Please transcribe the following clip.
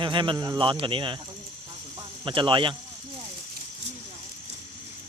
ให้มันร้อนกว่านี้นะ มันจะลอยยัง